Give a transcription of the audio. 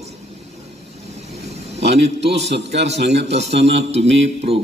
आणि तो सत्कार सांगत असताना तुम्ही.